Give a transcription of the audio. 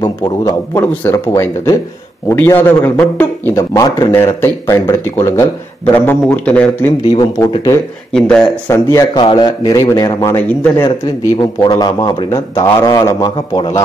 போடுவது அவ்வளவு சிறப்பு வாய்ந்தது. முடியாதவர்கள் மட்டும் இந்த மாற்று நேரத்தை பயன்படுத்திக் கொள்ளுங்கள். பிரம்ம முகூர்த்த நேரத்திலையும் தீபம் போட்டுட்டு இந்த சந்தியா கால நிறைவு நேரமான இந்த நேரத்திலும் தீபம் போடலாமா அப்படின்னா தாராளமாக போடலாம்.